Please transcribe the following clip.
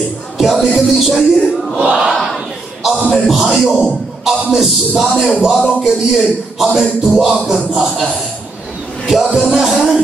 क्या निकलनी चाहिए? अपने भाइयों, अपने सताने वालों के लिए हमें दुआ करना है। क्या करना है?